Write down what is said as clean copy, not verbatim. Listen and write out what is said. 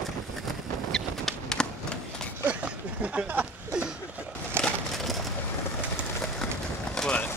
What?